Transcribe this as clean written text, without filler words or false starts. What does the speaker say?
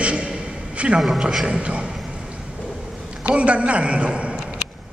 Fino all'Ottocento, condannando.